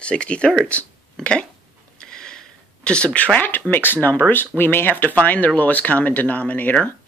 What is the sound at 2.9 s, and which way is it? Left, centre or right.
Speech, left.